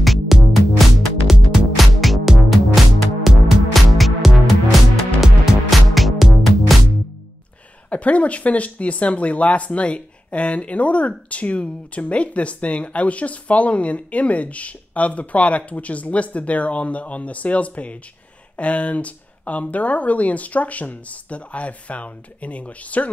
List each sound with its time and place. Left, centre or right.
0.0 s music: centre
1.3 s music: centre
1.8 s music: centre
7.9 s speech: left